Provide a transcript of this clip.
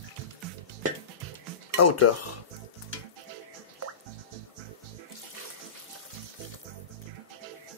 À hauteur.